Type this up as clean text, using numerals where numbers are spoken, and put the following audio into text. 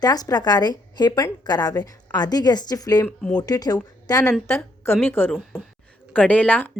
त्याचप्रकारे हे पण करावे. आधी गॅसची फ्लेम मोठी ठेवू, त्यानंतर कमी करू. कडेला.